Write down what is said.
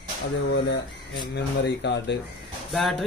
അതേപോലെ memory card, battery.